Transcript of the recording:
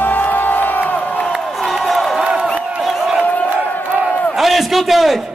Alles Gute euch!